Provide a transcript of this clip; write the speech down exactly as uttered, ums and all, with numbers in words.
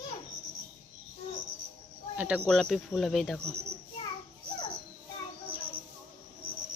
একটা গোলাপি ফুল হবে, এই দেখো।